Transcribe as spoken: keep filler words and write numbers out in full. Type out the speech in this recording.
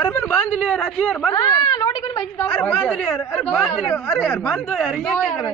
अरे मैंने बांध लिया राजू यार, बांध। हां लोटी कोनी भाई। अरे बांध लिया यार, अरे बांध लिया, अरे यार बांध दो यार, ये क्या करे?